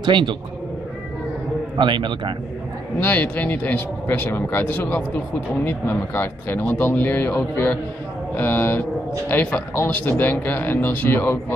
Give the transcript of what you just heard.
Traint ook alleen met elkaar? Nee, je traint niet eens per se met elkaar. Het is ook af en toe goed om niet met elkaar te trainen, want dan leer je ook weer even anders te denken en dan zie je ook.